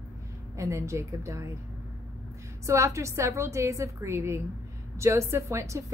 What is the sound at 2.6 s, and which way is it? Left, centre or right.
A woman's voice, right.